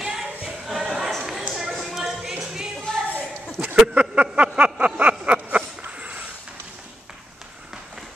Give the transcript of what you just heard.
If I last service, you must teach me leather.